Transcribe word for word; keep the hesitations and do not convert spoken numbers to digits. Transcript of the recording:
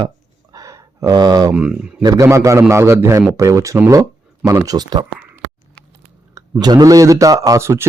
ఆ, నిర్గమకాండం నాలుగో అధ్యాయం ముప్పై వచనంలో మనం చూస్తాం. జనుల ఎదుట ఆ సూచ.